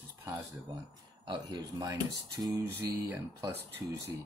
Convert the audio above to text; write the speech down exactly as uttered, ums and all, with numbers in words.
Is positive one. Out here's minus two z and plus two z.